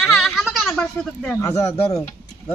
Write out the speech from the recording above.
আমাকে আরেকবার সুযোগ দেন। আচ্ছা ধরো।